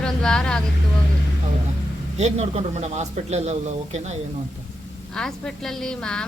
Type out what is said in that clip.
ಒಂದು ವಾರ ಆಗಿತ್ತು ಹೋಗಿ. ಹೌದಾ? ಹೇಗೆ ನೋಡ್ಕೊಂಡ್ರು ಮೇಡಮ್ ಹಾಸ್ಪಿಟ್ಲೆಲ್ಲ? ಓಕೆನಾ ಏನು ಅಂತ? ಹಾಸ್ಪಿಟ್ಲಲ್ಲಿ.